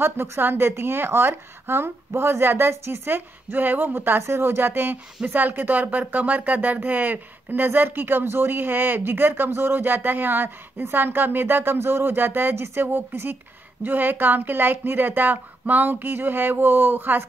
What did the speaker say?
बहुत नुकसान देती हैं और हम बहुत ज़्यादा इस चीज़ से जो है वो मुतासिर हो जाते हैं। मिसाल के तौर पर कमर का दर्द है, नज़र की कमज़ोरी है, जिगर कमज़ोर हो जाता है, हाँ, इंसान का मैदा कमज़ोर हो जाता है जिससे वो किसी जो है काम के लायक नहीं रहता। माओं की जो है वो ख़ास।